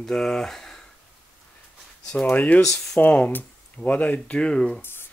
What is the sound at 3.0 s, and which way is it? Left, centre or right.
Speech, left.